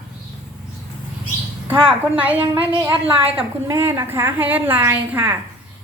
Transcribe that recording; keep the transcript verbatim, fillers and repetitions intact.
ค่ะ คนไหนยังไม่ได้ add ไลน์กับคุณแม่นะคะ ให้ add ไลน์ค่ะ